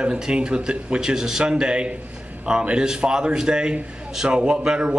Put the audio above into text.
17th, which is a Sunday. It is Father's Day, so what better